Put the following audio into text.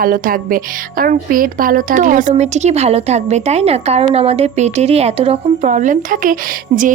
ভালো থাকবে, কারণ পেট ভালো থাকলে অটোমেটিকই ভালো থাকবে, তাই না? কারণ আমাদের পেটেরই এত রকম প্রবলেম থাকে যে।